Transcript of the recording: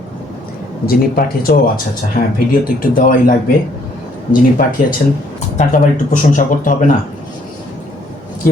যিনি পাঠিয়েছে, ও আচ্ছা আচ্ছা, হ্যাঁ, ভিডিও তো একটু দেওয়াই লাগবে। যিনি পাঠিয়েছেন তার তো আবার একটু প্রশংসা করতে হবে না? কি?